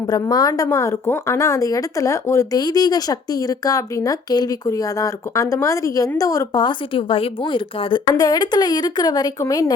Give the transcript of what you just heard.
பிரம்மாண்டமா இருக்கும். ஆனா அந்த இடத்துல ஒரு தெய்வீக சக்தி இருக்கா அப்படின்னா கேள்விக்குறியா தான் இருக்கும். அந்த மாதிரி எந்த ஒரு பாசிட்டிவ் வைபும் இருக்காது. அந்த இடத்துல இருக்கிற வரைக்குமே.